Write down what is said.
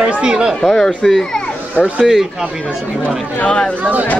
RC, look. Hi, RC. RC. Copy this if you want it. Oh, I would love it.